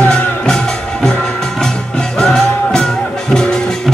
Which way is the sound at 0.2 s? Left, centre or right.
Centre.